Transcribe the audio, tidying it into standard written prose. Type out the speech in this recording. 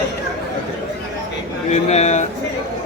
പിന്നെ.